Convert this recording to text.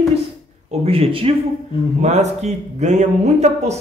Objetivo, mas que ganha muita